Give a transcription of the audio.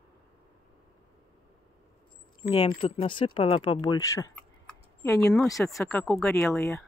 Я им тут насыпала побольше. И они носятся, как угорелые.